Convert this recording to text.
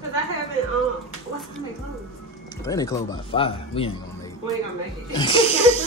Cause I haven't, what's time they close? They close by 5. We ain't gonna make it. We ain't gonna make it.